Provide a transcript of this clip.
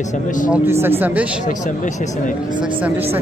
85 685 85 82. 85.